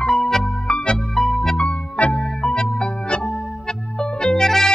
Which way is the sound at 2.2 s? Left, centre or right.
Centre.